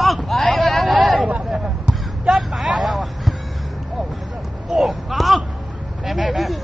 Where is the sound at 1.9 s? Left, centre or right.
Centre.